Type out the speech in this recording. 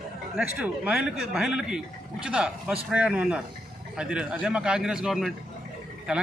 Next మహిళలకి ఉచిత bus ప్రయాణం అన్నారు, అది లేదు. అదే మా కాంగ్రెస్ గవర్నమెంట్.